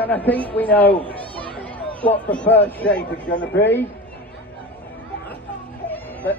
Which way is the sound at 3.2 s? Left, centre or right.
Left.